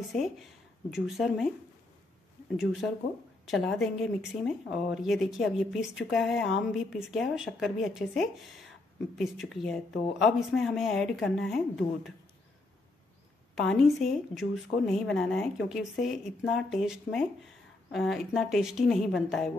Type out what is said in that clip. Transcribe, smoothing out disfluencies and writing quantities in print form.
इसे जूसर को चला देंगे मिक्सी में। और ये देखिए अब ये पिस चुका है, आम भी पिस गया है और शक्कर भी अच्छे से पिस चुकी है। तो अब इसमें हमें ऐड करना है दूध। पानी से जूस को नहीं बनाना है क्योंकि उससे इतना टेस्टी नहीं बनता है वो।